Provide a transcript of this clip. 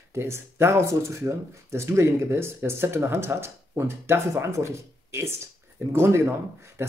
Der ist darauf zurückzuführen, dass du derjenige bist, der das Zepter in der Hand hat und dafür verantwortlich ist, im Grunde genommen, dass